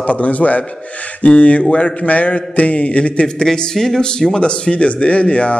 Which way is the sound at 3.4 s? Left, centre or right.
Centre.